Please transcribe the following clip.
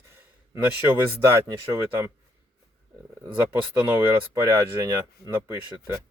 На що ви здатні, що ви там за постанови, розпорядження напишете.